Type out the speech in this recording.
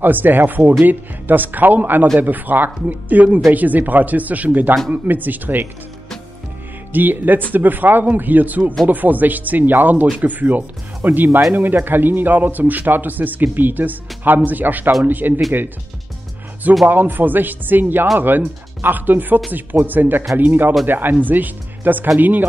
Aus der hervorgeht, dass kaum einer der Befragten irgendwelche separatistischen Gedanken mit sich trägt. Die letzte Befragung hierzu wurde vor 16 Jahren durchgeführt und die Meinungen der Kaliningrader zum Status des Gebietes haben sich erstaunlich entwickelt. So waren vor 16 Jahren 48% der Kaliningrader der Ansicht, dass Kaliningrad